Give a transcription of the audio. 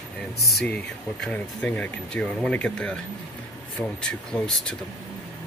And see what kind of thing I can do. I don't want to get the phone too close to the